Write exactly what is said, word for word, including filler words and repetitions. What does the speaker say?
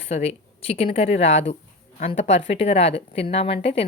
వస్తుంది. Chicken curry రాదు, అంత పర్ఫెక్ట్గా రాదు. తిన్నామంటే.